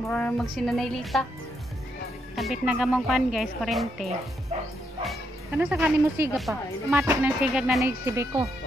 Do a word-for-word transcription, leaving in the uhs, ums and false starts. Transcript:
Mura magsinanay lita. Kabit na gamong kan guys, kurente. Ano sa kanin mo siga pa? Automatic ng sigag na ni si Beko.